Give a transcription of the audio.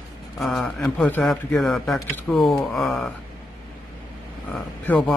And plus I have to get a back to school pill box.